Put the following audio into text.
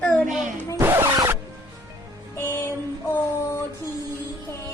เออเนี่ยไม่มี MOTH.